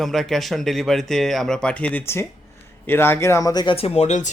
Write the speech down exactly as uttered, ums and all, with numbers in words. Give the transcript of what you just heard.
আমরা cash on ডেলিভারিতে আমরা পাঠিয়ে দিচ্ছি। এর আগের আমাদের কাছে মডেল।